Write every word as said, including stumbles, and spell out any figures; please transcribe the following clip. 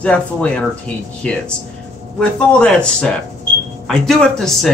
Definitely entertain kids. With all that said, I do have to say,